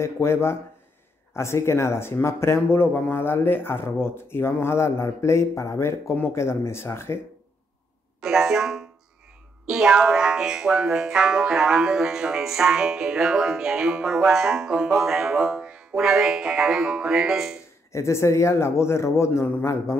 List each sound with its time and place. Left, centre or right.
0.0 s speech: left
8.2 s speech: centre
17.9 s speech: left